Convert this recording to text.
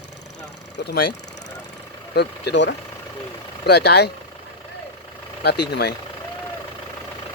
รถทำไม รถจะโดดนะ รถอาจารย์ นาตีทำไม?